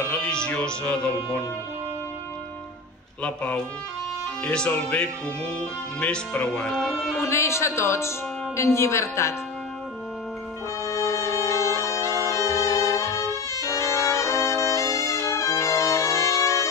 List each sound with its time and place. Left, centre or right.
0.1 s speech: centre
3.2 s speech: centre
7.2 s speech: left
10.8 s bagpipes: left